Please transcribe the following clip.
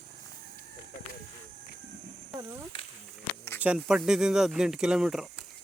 ಚನ್ನಪಟ್ಟಣದಿಂದ 18 kilometre.